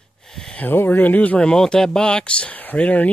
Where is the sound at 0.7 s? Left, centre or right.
Left.